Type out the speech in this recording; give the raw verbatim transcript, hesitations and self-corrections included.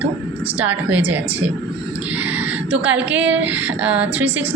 Start হয়ে গেছে। তো কালকে থ্রি সিক্স।